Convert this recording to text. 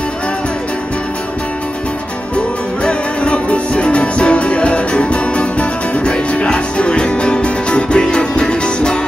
Old man Uncle singing till the early morn. Raise a glass to England, she'll be a free swan.